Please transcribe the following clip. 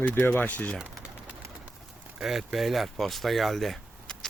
Videoya başlayacağım. Evet beyler, posta geldi.